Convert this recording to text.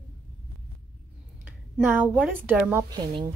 Now, what is dermaplaning?